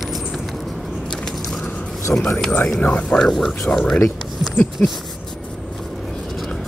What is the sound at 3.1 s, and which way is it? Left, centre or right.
Speech, centre.